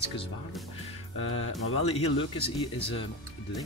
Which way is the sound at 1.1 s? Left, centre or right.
Left.